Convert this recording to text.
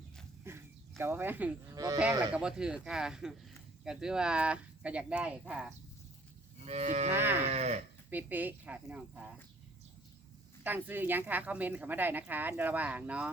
ก็บ่แพงบ่แพงแล้วก็บ่ถือค่ะ ก็ถือว่าก็อยากได้ค่ะ15เป๊ะๆค่ะพี่น้องค่ะ ตั้งชื่อหยังคะคอมเมนต์เข้ามาได้นะคะ ระหว่างเนาะ